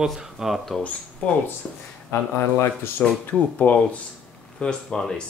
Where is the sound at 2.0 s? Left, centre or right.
Left.